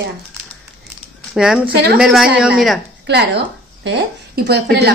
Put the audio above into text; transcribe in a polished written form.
Mira, su primer baño, mira. Claro, ¿ves? Y puedes poner la